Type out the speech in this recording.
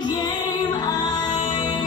Game. I.